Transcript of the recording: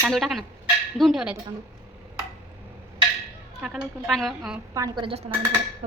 तांदूळ टाका ना, धुवून ठेवलाय तो तांदूळ. टाका लवकर. पाणी परत जास्त लागेल थोडं.